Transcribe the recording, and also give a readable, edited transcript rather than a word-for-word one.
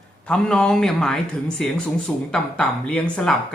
ทำนองเนี่ยหมายถึงเสียงสูงๆต่ำๆเรียงสลับ